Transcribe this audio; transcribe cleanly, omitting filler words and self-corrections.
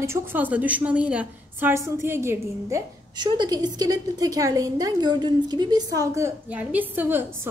Çok fazla düşmanıyla sarsıntıya girdiğinde şuradaki iskeletli tekerleğinden gördüğünüz gibi bir salgı, yani bir sıvı.